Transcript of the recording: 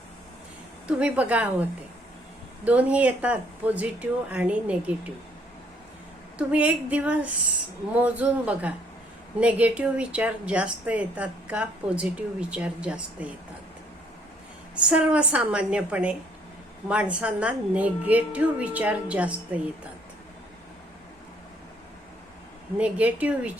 तुम्ही बघा होते, दोन्ही येतात, पॉझिटिव्ह आणि नेगेटिव्ह. तुम्ही एक दिवस मोजून बघा, नेगेटिव्ह विचार जास्त येतात का पॉझिटिव्ह विचार जास्त येतात? सर्वसामान्यपणे माणसांना नेगेटिव्ह विचार जास्त येतात. नेगेटिव्ह.